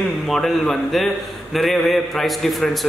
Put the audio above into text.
Model வந்து நிறையவே price difference.